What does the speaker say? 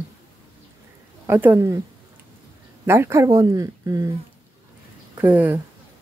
어떤 날카로운 그.